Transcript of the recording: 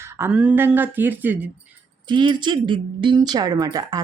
అందంగా తీర్చిదిద్దించాడనమాట. ఆ.